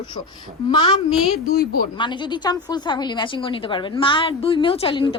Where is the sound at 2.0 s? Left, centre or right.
Centre.